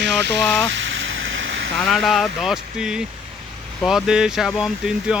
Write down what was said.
Ottawa, Canada 10টি প্রদেশ এবং 3টি।